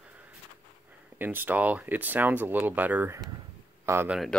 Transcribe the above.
Install. It sounds a little better than it